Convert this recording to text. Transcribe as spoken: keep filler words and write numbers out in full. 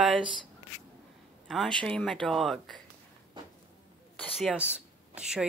Guys, I want to show you my dog. To see how, to show you.